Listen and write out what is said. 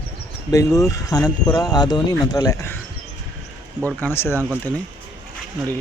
ಬೆಂಗಳೂರು, ಅನಂತಪುರ, ಆದೋನಿ, ಮಂತ್ರಾಲಯ board ಕಾಣಿಸ್ತಿದೆ ಅನ್ಕೊತೀನಿ ನೋಡಿ.